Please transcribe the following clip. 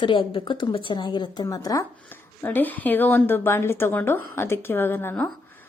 ತುರಿ ಆಗಬೇಕು, ತುಂಬ ಚೆನ್ನಾಗಿರುತ್ತೆ ಮಾತ್ರ. ನೋಡಿ, ಈಗ ಒಂದು ಬಾಣಲಿ ತೊಗೊಂಡು ಅದಕ್ಕೆ ಇವಾಗ ನಾನು